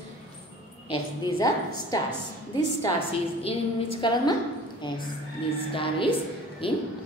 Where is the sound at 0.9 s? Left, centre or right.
Centre.